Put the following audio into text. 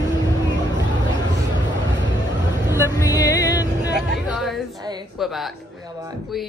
Let me in. Hey guys. Hey. We're back. We are back. We